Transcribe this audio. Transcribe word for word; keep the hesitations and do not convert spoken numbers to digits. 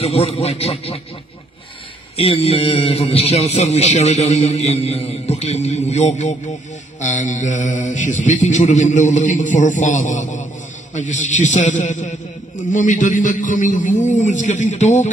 To work my truck in uh, from the Sheridan, Sheridan in uh, Brooklyn, New York, and uh, she's peeking through the window looking for her father. And she said, "Mommy, Daddy not coming home. It's getting dark."